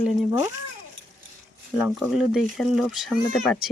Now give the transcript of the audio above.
তুলে নেব। লঙ্কাগুলো দেখে লোভ সামলাতে পারছি।